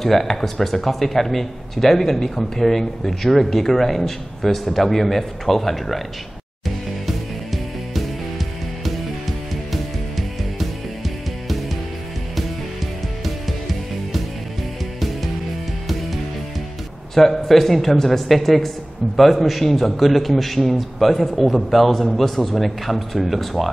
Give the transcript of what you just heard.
To the Aquaspresso Coffee Academy. Today we're going to be comparing the Jura Giga range versus the WMF 1200 range. So firstly, in terms of aesthetics, both machines are good looking machines. Both have all the bells and whistles when it comes to looks wise.